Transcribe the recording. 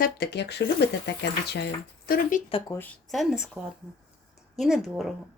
Рецептик, якщо любите таке до чаю, то робіть також, це не складно і недорого.